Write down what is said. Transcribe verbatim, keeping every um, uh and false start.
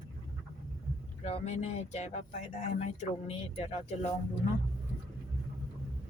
เราไม่แน่ใจว่าไปได้ไหมตรงนี้ เดี๋ยวเราจะลองดูเนาะ